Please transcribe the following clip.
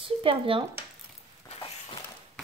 Super bien.